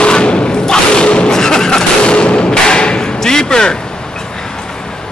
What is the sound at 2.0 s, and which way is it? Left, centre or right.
Thump, left.